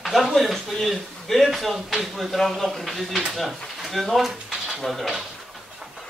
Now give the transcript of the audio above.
Забудем, что есть d эпсилон, пусть будет равно приблизительно d0 квадрат.